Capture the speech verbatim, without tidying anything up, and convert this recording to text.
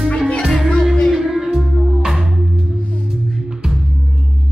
I cannot help it.